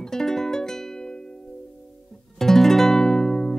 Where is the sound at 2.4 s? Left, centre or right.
Centre.